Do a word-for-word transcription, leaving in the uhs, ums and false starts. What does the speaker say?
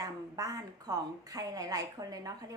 ำบ้านของใครหลาย ๆ คนเลยเนาะเขาเรียก